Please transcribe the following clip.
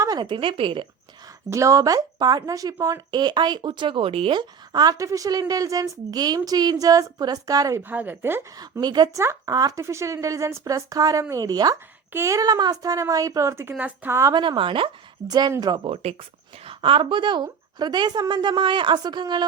സ്ഥാപനത്തിന്റെ പേര്. Global partnership on AI ഉച്ചകോടിയിൽ artificial intelligence game changers പുരസ്കാര വിഭാഗത്തിൽ മികച്ച ആർട്ടിഫിഷ്യൽ ഇന്റലിജൻസ് പുരസ്കാരം നേടിയ കേരളം ആസ്ഥാനമായി പ്രവർത്തിക്കുന്ന സ്ഥാപനമാണ് ജെൻ റോബോട്ടിക്സ്. അർബുദവും ഹൃദയ സംബന്ധമായ അസുഖങ്ങളും.